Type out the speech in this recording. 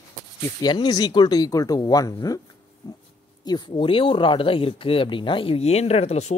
If n is equal to equal to 1, if ஒரே ஒரு rod தான் இருக்குது அப்படின்னா, ஏன்ற இடத்துல.